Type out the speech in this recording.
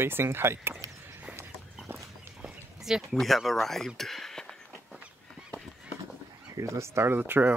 Facing hike. We have arrived. Here's the start of the trail.